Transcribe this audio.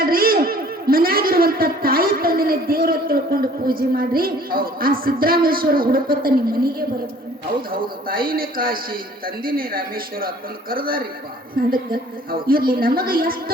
ಮಾಡ್ರಿ. ಮನ್ಯಾಗಿರುವಂತ ತಾಯಿ ತಂದೆನೆ ದೇವ್ರ ತಿಳ್ಕೊಂಡು ಪೂಜೆ ಮಾಡ್ರಿ. ಆ ಸಿದ್ದರಾಮೇಶ್ವರ ಹುಡುಕತ್ತ ನಿಮ್ ಮನೆಗೆ ಬರುತ್ತೆ. ಹೌದ್ ಹೌದು, ತಾಯಿನೇ ಕಾಶಿ, ತಂದಿನೇ ರಾಮೇಶ್ವರ ಅಂತಂದು ಕರೆದಾರಿಪ್ಪ. ಅದಕ್ಕ ಇರ್ಲಿ, ನಮಗ ಎಷ್ಟು.